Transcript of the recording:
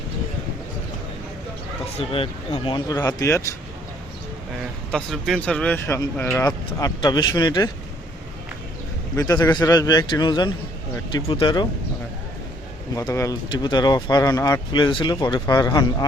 তাসরিফ 1 মোহনপুর হাতিয়ার। তাসরিফ 3 ছাড়বে রাত 8টা 20 মিনিটে। বিদ্যা থেকে ছেড়ে আসবে একটি নৌযান টিপু 13। গতকাল টিপু 13 ফারহান 8 তুলে ছিল, পরে ফারহান।